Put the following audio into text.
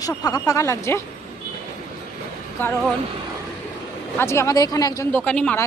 সব ফাঁকা ফাঁকা লাগছে, কারণ আজকে আমাদের এখানে একজন দোকানি মারা।